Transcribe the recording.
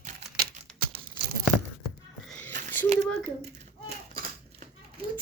Şimdi bakın. Bu